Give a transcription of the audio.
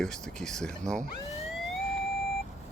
Ось такий сигнал.